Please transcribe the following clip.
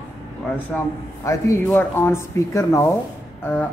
Welcome. I think you are on speaker now.